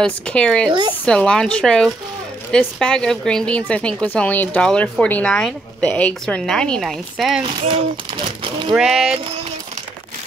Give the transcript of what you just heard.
Those carrots, cilantro. This bag of green beans, I think, was only $1.49. The eggs were 99 cents. Bread.